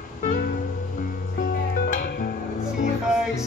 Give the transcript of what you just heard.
Si Vice.